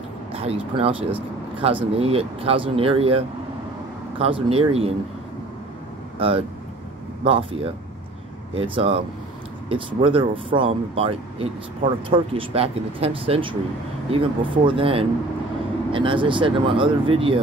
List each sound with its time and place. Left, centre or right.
0.3 s speech: right
6.1 s speech: right